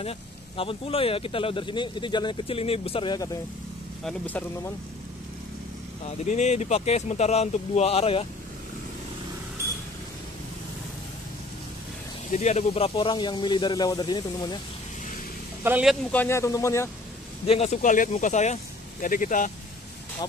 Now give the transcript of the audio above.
Ngapain pula ya kita lewat dari sini? Itu jalannya kecil, ini besar ya katanya. Nah, ini besar teman-teman. Nah, jadi ini dipakai sementara untuk dua arah ya. Jadi ada beberapa orang yang milih dari lewat dari sini teman-teman ya. Kalian lihat mukanya teman-teman ya. Dia nggak suka lihat muka saya. Jadi kita